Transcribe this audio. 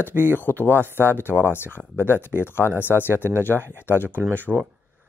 بخطوات ثابتة وراسخة. بدأت بإتقان أساسيات النجاح يحتاج كل مشروع.